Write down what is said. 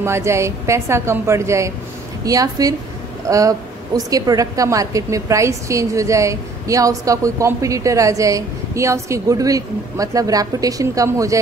आ जाए, पैसा कम पड़ जाए, या फिर उसके प्रोडक्ट का मार्केट में प्राइस चेंज हो जाए, या उसका कोई कॉम्पिटिटर आ जाए, या उसकी गुडविल मतलब रेपुटेशन कम हो जाए।